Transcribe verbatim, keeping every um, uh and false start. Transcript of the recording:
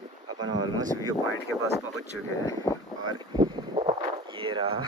अपन almost view point के पास पहुंच चुके हैं और ये रहा।